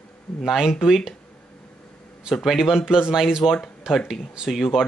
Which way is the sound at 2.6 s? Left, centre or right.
Centre.